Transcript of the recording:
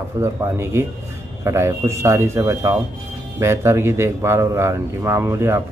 और पानी की कटाई, खुशहाली से बचाव, बेहतर की देखभाल और गारंटी, मामूली।